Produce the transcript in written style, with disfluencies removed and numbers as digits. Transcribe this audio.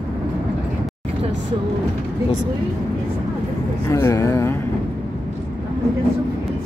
Das so. Wie grün ist alles. Das Ja. Da haben wir so viel.